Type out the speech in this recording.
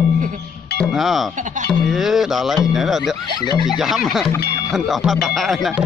អេដល់ហើយណែលាក់ជាចាំមិនតមកដែរណា។